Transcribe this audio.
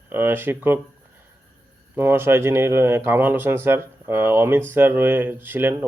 শিক্ষক মহাশয় যিনি কামাল হোসেন স্যার, অমিত স্যার ছিলেন।